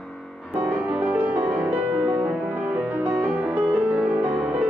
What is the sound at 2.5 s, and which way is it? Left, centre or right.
Music, right.